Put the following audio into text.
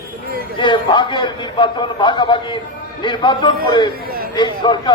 যে ভাগের নির্বাচন, ভাগাভাগির নির্বাচন করে এই সরকার।